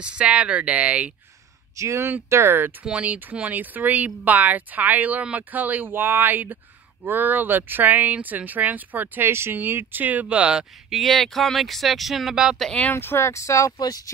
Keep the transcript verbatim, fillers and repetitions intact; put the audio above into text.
Saturday, June third, twenty twenty-three, by Tyler McCulley, Wide World of Trains and Transportation YouTube. Uh, you get a comic section about the Amtrak Southwest.